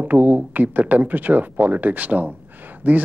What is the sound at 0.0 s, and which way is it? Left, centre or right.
Speech, right.